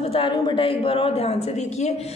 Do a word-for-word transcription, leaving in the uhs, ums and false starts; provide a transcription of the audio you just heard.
बता रही हूँ बेटा, एक बार और ध्यान से देखिए।